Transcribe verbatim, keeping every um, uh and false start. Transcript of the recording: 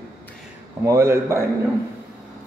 Vamos a ver el baño.